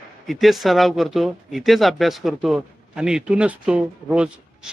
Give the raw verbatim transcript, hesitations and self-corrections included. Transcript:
इथेच सराव करतो, इथेच अभ्यास करतो आणि इथूनच तो रोज.